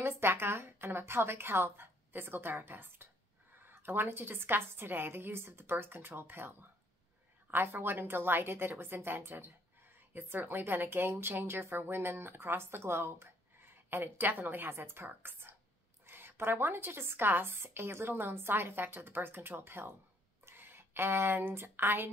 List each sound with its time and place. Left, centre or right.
0.0 s a woman's voice: right